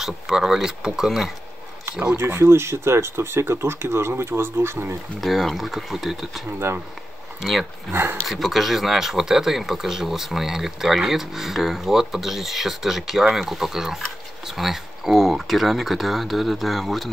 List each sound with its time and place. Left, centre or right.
0.0 s speech: centre
2.1 s speech: right
5.2 s speech: centre
7.9 s speech: right
8.3 s speech: centre